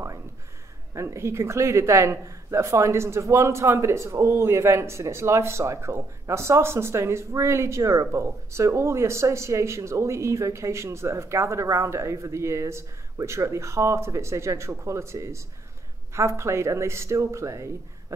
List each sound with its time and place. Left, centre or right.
0.9 s speech: right